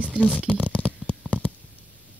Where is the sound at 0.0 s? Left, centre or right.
Right.